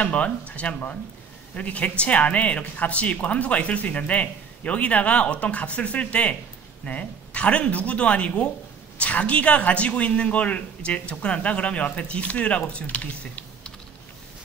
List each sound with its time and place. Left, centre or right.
0.0 s speech: left